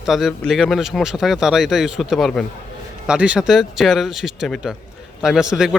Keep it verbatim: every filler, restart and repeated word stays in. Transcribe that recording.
তাদের লিগামেন্টের সমস্যা থাকে, তারা এটা ইউজ করতে পারবেন। লাঠির সাথে চেয়ারের সিস্টেম এটা। তাই আমি আজকে দেখবো।